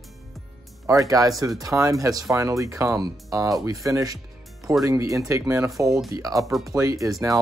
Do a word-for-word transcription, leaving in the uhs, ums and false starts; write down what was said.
All right, guys, so the time has finally come. Uh, we finished porting the intake manifold. The upper plate is now